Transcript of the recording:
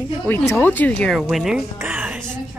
We told you you're a winner. Gosh.